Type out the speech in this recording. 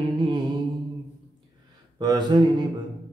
ని ప స ని ని ప.